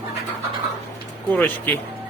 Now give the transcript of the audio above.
Курочки.